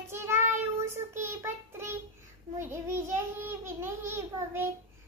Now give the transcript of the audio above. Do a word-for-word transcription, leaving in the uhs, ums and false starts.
चिरायु सुखी पत्री विजयी विनयी भवेत्.